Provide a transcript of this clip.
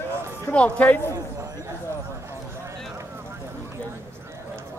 Come on, Caden.